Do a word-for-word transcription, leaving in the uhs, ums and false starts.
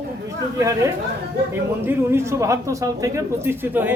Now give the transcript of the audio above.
বিষ্ণুবিহারে এই মন্দির উনিশশো বাহাত্তর সাল থেকে প্রতিষ্ঠিত হয়েছে।